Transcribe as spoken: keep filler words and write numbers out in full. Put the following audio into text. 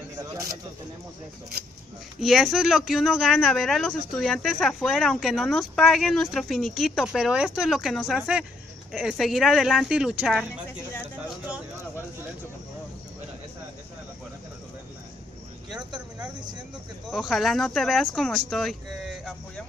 Desgraciadamente tenemos eso. Y eso es lo que uno gana, ver a los estudiantes afuera, aunque no nos paguen nuestro finiquito, pero esto es lo que nos hace eh, seguir adelante y luchar. Quiero terminar diciendo que todos Ojalá no te veas como estoy. Que apoyamos.